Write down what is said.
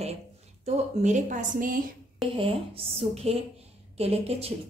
तो मेरे पास में है सूखे केले के छिलके।